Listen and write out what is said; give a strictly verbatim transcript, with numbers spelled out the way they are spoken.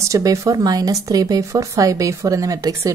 Two by four minus three by four five by four എന്ന matrix.